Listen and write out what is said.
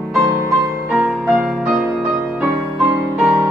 (no speech)